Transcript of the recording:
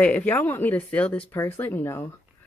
If y'all want me to sell this purse, let me know.